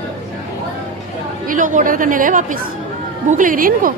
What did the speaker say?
ये लोग ऑर्डर करने गए वापस, भूख लग रही है इनको।